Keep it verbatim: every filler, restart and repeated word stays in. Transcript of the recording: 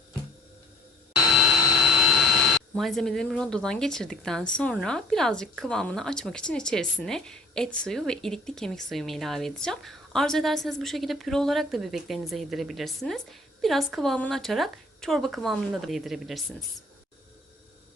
Malzemelerimi rondodan geçirdikten sonra birazcık kıvamını açmak için içerisine et suyu ve ilikli kemik suyumu ilave edeceğim. Arzu ederseniz bu şekilde püre olarak da bebeklerinize yedirebilirsiniz. Biraz kıvamını açarak çorba kıvamında da yedirebilirsiniz.